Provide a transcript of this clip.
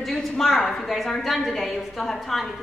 Due tomorrow. If you guys aren't done today, you'll still have time. You can